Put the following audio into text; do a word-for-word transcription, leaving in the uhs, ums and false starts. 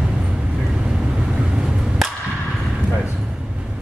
Nice.